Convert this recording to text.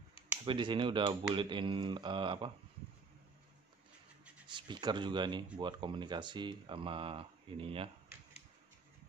Tapi di sini udah built in apa? Speaker juga nih buat komunikasi sama ininya.